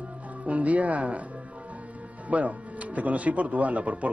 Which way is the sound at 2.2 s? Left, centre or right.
Right.